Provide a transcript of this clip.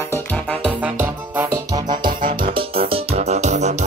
(no speech)